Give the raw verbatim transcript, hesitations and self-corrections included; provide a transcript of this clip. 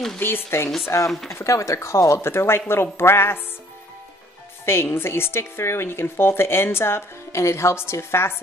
These things, um, I forgot what they're called, but they're like little brass things that you stick through and you can fold the ends up, and it helps to fasten.